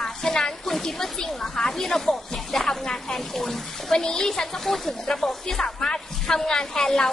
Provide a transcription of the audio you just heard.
ฉะนั้นคุณคิดว่าจริงเหรอคะที่ระบบเนี่ยจะทำงานแทนคุณ วันนี้ดิฉันจะพูดถึงระบบที่สามารถทำงานแทนเรา